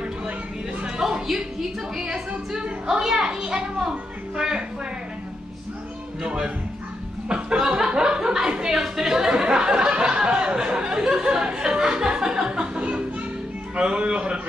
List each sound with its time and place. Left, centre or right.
0.8 s music: centre
2.0 s a woman's voice: centre
6.2 s a man's voice: right
7.2 s chuckle: right
8.5 s a sound: centre
13.7 s a man's voice: right